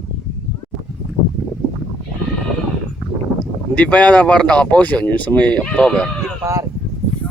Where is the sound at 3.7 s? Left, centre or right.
Left.